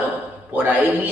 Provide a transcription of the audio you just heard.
Por ahí.